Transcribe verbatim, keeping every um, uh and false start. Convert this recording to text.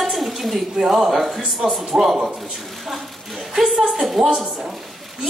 같은 느낌도 있고요. 약간 크리스마스로 돌아간 것 같아요, 지금. 네. 크리스마스 때 뭐 하셨어요? 이